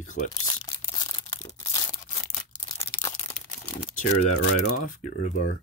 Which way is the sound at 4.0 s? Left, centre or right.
Left.